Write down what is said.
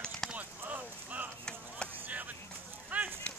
1, love, 1, 7, 3.